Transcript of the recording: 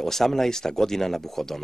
18. godina Nabuhodonosora.